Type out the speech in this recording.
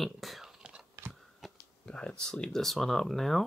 Ink. Go ahead and sleeve this one up now.